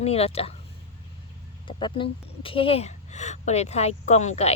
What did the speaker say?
นี่ละจ้ะ แต่แป๊บนึง โอเค บ่ได้ถ่ายกล้องไกล